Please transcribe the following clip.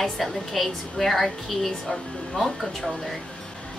That locates where our keys or remote controller.